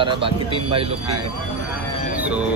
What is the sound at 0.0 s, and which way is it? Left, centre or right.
Speech, centre.